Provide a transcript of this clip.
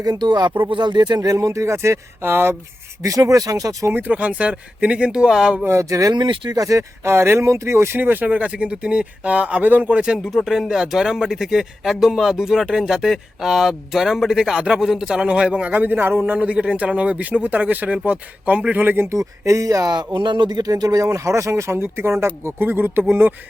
কিন্তু প্রপোজাল দিয়েছেন রেলমন্ত্রীর কাছে। বিষ্ণুপুরের সাংসদ সৌমিত্র খান স্যার, তিনি কিন্তু যে রেল মিনিস্ট্রির কাছে, রেলমন্ত্রী অশ্বিনী বৈষ্ণবের কাছে কিন্তু তিনি আবেদন করেছেন দুটো ট্রেন জয়রামবাটি থেকে একদম দুজোড়া ট্রেন যাতে জয়রামবাটি থেকে আদ্রা পর্যন্ত চালানো হয় এবং আগামী দিনে আরও অন্যান্য দিকে ট্রেন চালানো হবে। বিষ্ণুপুর তারকেশ্বর রেলপথ কমপ্লিট হলে কিন্তু এই অন্যান্য দিকে ট্রেন চলবে, যেমন হাওড়ার সঙ্গে সংযুক্তিকরণটা খুবই গুরুত্বপূর্ণ।